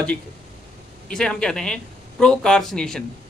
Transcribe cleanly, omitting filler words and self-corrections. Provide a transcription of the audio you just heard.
Logic है। इसे हम कहते हैं प्रोकार्सिनेशन।